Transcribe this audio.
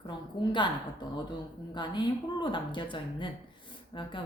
그런 공간에, 어떤 어두운 공간에 홀로 남겨져 있는 약간.